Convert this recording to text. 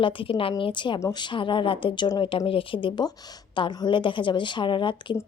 থেকে নামিয়েছি এবং সারা রাতের জন্য এটা আমি রেখে দেব। তাহলে দেখা যাবে যে সারা রাত কিন্তু।